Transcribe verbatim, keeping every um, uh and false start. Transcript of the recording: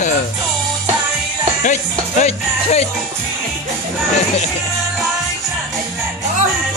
เฮ้ยเฮ้ยเฮ้ย